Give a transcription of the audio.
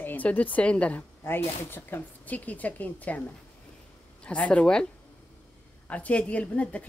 99 درهم. ها هي حيت كان في التيكيتا كاين الثمن. ها السروال. عرفتي هادي البنات داك.